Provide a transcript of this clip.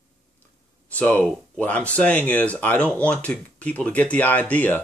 So what I'm saying is I don't want people to get the idea.